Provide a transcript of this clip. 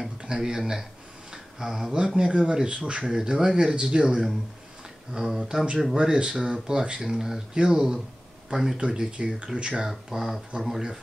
Обыкновенное. А Влад мне говорит: слушай, давай, говорит, сделаем. Там же Борис Плаксин делал по методике ключа, по формуле.